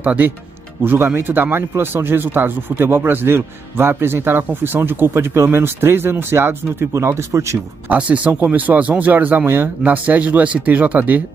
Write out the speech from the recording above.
O julgamento da manipulação de resultados do futebol brasileiro vai apresentar a confissão de culpa de pelo menos 3 denunciados no Tribunal Desportivo. A sessão começou às 11 horas da manhã na sede do STJD.